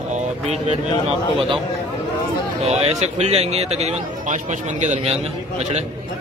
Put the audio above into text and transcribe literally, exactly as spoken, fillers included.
और beat wait में मैं आपको बताऊं तो ऐसे खुल जाएंगे तकरीबन पाँच पाँच मन के दरमियान में बछड़े।